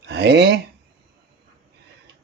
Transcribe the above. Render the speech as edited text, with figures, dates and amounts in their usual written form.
Nej.